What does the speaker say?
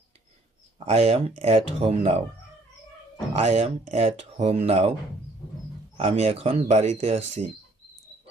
I am at home now. I am at home now. আমি এখন বাড়িতে আছি।